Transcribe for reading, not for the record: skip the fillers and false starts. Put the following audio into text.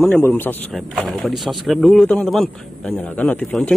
Yang belum subscribe, jangan lupa di subscribe dulu teman-teman, dan nyalakan notif lonceng.